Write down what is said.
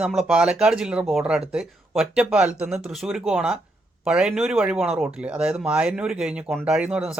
നമ്മളെ പാലക്കാട് ജില്ലയുടെ ബോർഡർ അടുത്ത് ഒറ്റപ്പാലത്ത് നിന്ന് തൃശ്ശൂർക്ക് പോണ പഴയന്നൂർ വഴി പോണ റൂട്ടിൽ, അതായത് മായന്നൂർ കഴിഞ്ഞ് കൊണ്ടാഴി എന്ന് പറയുന്ന